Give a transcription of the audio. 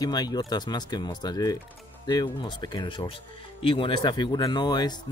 Y otras más que mostraré de unos pequeños shorts. Y bueno, esta figura no es